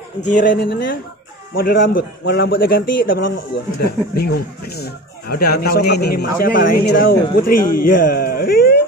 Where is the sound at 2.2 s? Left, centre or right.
Left.